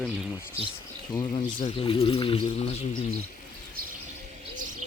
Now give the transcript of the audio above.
Göremiyorum açıkçası. Sonradan izlerken görünür mü görünmez mi bilmiyorum.